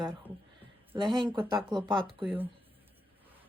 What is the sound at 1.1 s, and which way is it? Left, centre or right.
Speech, centre.